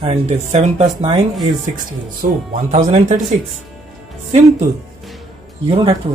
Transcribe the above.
And 7 plus 9 is 16. So 1036. Simple. You don't have to